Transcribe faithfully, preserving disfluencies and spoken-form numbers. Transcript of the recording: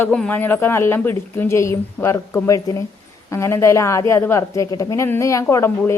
മഞ്ഞളൊക്കെ നല്ല പിടിക്കുകയും ചെയ്യും വറുക്കുമ്പോഴത്തേന്. അങ്ങനെ എന്തായാലും ആദ്യം അത് വറുത്ത് വെക്കട്ടെ. പിന്നെ ഇന്ന് ഞാൻ കുടംപുളി.